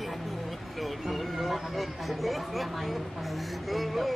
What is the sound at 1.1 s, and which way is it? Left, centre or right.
Speech, centre.